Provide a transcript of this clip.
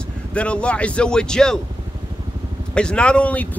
That Allah Azza wa Jal is not only